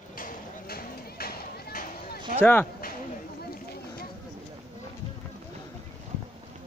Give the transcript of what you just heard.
Cha.